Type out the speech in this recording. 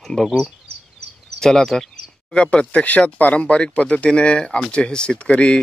बघू. चला तर बघा, प्रत्यक्षात पारंपरिक पद्धतीने आमचे हे शेतकरी.